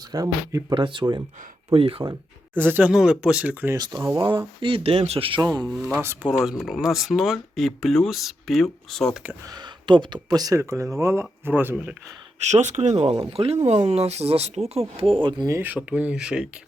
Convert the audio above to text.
Схему і працюємо. Поїхали. Затягнули постіль колінного вала і дивимося, що у нас по розміру. У нас 0 і плюс пів сотки. Тобто постіль колінвала в розмірі. Що з колінвалом? Колінвал у нас застукав по одній шатунній шийці.